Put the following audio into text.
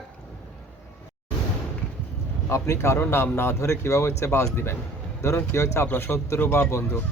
আপনি কারো নাম না ধরে কীভাবে হচ্ছে বাস দিবেন? ধরুন কি হচ্ছে আপনার শত্রু বা বন্ধু।